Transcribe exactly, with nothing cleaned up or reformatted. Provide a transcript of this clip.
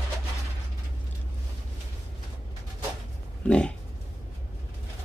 네.